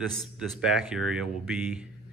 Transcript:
This back area will be